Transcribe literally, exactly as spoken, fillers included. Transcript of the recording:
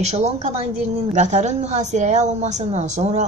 Eşelon komandirinin qatarın mühasirəyə alınmasından sonra.